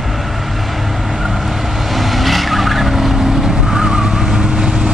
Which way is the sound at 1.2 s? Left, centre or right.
Centre.